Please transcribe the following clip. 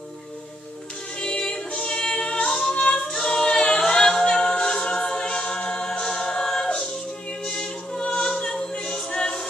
Lately I've been losing sleep, dreaming about the things that.